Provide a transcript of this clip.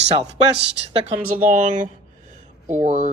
Southwest that comes along, or